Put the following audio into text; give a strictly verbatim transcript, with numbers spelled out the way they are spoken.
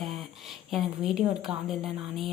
எனக்கு வீடியோ எடுக்க ஆள் இல்லை, நானே.